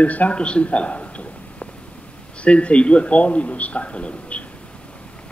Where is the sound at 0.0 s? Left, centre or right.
Left.